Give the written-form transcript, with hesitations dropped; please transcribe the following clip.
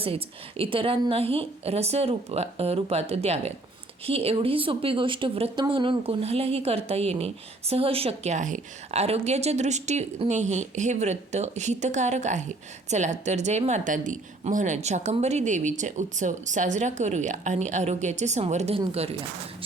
तसेच इतरांनाही रसरूपात द्याव्यात. ही एवढी सोपी गोष्ट व्रत म्हणून कोणालाही करता येणे सहज शक्य आहे. आरोग्याच्या दृष्टीनेही हे व्रत हितकारक आहे. चला तर जय माता दी म्हणत शाकंभरी देवीचे उत्सव साजरा करूया आणि आरोग्याचे संवर्धन करूया.